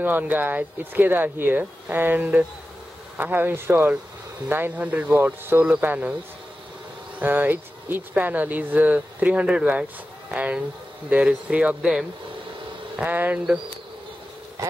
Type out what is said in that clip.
On guys, it's Kedar here, and I have installed 900 watt solar panels. Each panel is 300 watts, and there is three of them. And